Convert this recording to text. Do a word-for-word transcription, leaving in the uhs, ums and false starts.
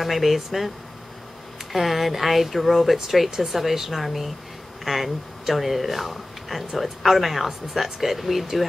My basement, and I drove it straight to Salvation Army and donated it all. And so it's out of my house, and so that's good. We do